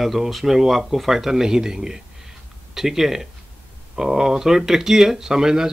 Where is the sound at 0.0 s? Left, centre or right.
Centre.